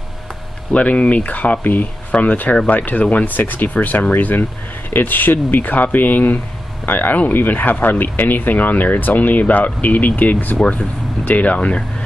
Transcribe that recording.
Letting me copy from the terabyte to the 160 for some reason. It should be copying, I don't even have hardly anything on there. It's only about 80 gigs worth of data on there.